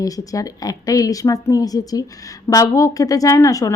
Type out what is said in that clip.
এসেছি। আর একটা ইলিশ মাছ নিয়ে এসেছি, বাবুও খেতে চায় না, সোনা।